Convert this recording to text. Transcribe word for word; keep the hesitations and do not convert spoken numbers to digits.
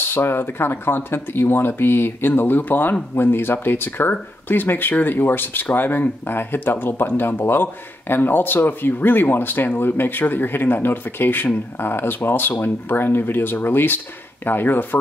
Uh, the kind of content that you want to be in the loop on when these updates occur, please make sure that you are subscribing, uh, hit that little button down below. And also, if you really want to stay in the loop, make sure that you're hitting that notification uh, as well, so when brand new videos are released, uh, you're the first.